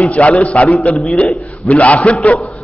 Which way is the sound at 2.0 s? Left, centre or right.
Centre.